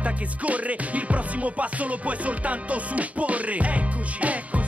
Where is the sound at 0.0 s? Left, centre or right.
Right.